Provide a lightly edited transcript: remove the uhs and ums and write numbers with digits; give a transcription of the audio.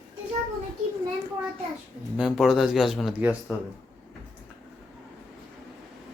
যাবো নাকি ম্যাম পড়াতে আসবে? ম্যাম পড়াতে আজকে আসবে না, দিয়ে আসতে হবে।